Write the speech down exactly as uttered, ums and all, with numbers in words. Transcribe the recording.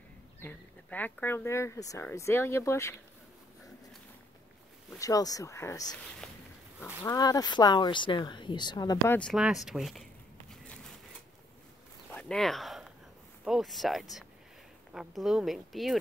And in the background there is our azalea bush, which also has a lot of flowers now. You saw the buds last week. But now, both sides are blooming beautifully.